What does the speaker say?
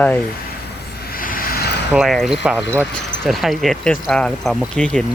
Rare หรือเปล่าหรือว่าจะได้ SSR หรือเปล่าเมื่อกี้เห็น